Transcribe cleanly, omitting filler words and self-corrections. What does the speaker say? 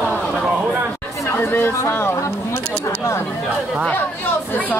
这边衫哦，啊。